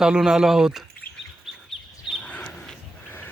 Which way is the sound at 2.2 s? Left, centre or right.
Centre.